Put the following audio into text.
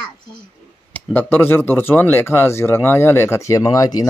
Doctor zir tur chuan lehkha zir a ngai a, lehkha thiam a ngai tihna.